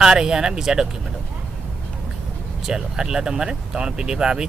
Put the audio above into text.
આ રહ્યા એના બીજા ડોક્યુમેન્ટો. ચલો, આટલા તમારે ત્રણ પીડીએફ આવી.